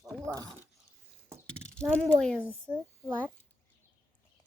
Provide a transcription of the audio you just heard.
Allah. Lambo yazısı var.